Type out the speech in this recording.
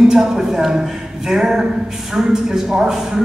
Up with them. Their fruit is our fruit.